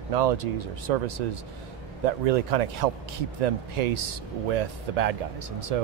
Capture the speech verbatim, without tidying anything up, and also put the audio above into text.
Technologies or services that really kind of help keep them pace with the bad guys. And so.